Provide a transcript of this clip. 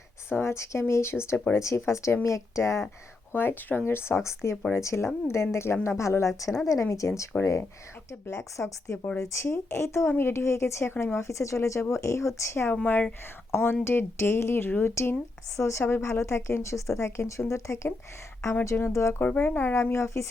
So আজকে আমি এই শুজটা পরেছি। ফার্স্টে আমি একটা হোয়াইট রঙের সক্স দিয়ে পরেছিলাম, দেন দেখলাম না ভালো লাগছে না, দেন আমি চেঞ্জ করে একটা ব্ল্যাক সক্স দিয়ে পরেছি। এই তো আমি রেডি হয়ে গেছি, এখন আমি অফিসে চলে যাব। এই হচ্ছে আমার on day daily routine. So সবাই ভালো থাকেন, সুস্থ থাকেন, সুন্দর থাকেন, আমার জন্য দোয়া করবেন। আর আমি অফিসে।